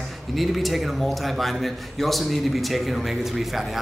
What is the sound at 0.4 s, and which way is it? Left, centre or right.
A man's voice, centre.